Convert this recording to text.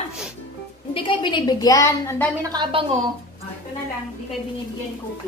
Hindi kayo binibigyan. Ang dami nakaabang, oh. Ah, ito na lang, hindi kayo binibigyan cookie.